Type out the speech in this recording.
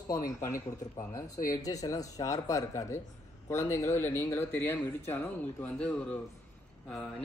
Farming பண்ணி கொடுத்துருப்பாங்க. So edges எல்லாம் ஷார்ப்பாக இருக்காது. குழந்தைங்களோ இல்லை நீங்களோ தெரியாமல் இடித்தாலும் உங்களுக்கு வந்து ஒரு என்ன